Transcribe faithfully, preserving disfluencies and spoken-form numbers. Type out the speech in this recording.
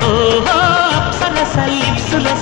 ఓహో అప్సరస లిప్సుల.